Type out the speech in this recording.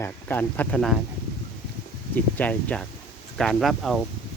จากการพัฒนา จิตใจจากการรับเอา